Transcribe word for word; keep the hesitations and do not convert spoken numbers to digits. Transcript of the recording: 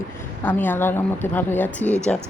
আমি আল্লাহর রহমতে ভালোই আছি। এই যে।